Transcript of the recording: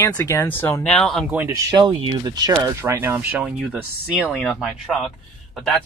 Again, so now I'm going to show you the church. Right now I'm showing you the ceiling of my truck, but that's